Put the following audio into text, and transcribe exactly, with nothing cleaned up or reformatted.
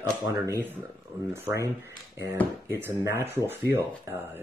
Up underneath in the frame, and it's a natural feel. Uh,